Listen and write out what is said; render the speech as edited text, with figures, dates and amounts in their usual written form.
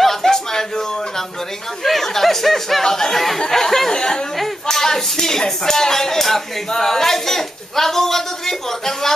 Mathematics, manado numbering ang dancer sa 5, 6, 7, 8. 5, 6. Rabo 1, 2, 3, 4. Kan.